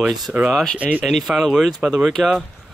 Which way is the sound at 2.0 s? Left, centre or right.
Centre.